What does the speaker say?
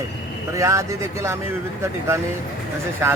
तर याआधी देखील आम्ही विविध ठिकाणी जसे.